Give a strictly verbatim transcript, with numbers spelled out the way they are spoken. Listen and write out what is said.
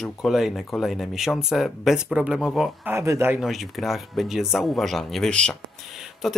Kolejne, kolejne miesiące bezproblemowo, a wydajność w grach będzie zauważalnie wyższa. To tyle.